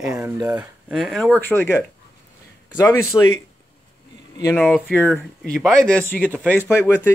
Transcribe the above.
And it works really good. Because obviously, you know, if you buy this, you get the faceplate with it.